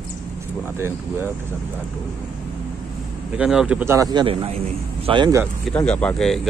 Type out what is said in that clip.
Meskipun ada yang dua, udah satu-satu. Ini kan kalau dipecah lagi kan enak ini. Saya nggak, kita nggak pakai,